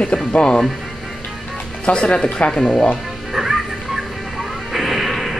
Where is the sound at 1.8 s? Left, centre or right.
Left.